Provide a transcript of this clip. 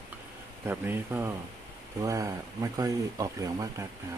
แบบนี้ก็ถือว่าไม่ค่อยออกเหลืองมากนักนะครับ